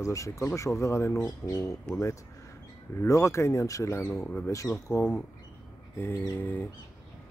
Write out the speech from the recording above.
הזו שכל מה שעובר עלינו הוא באמת לא רק העניין שלנו, ובאיזשהו מקום.